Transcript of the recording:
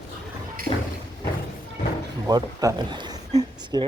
What time?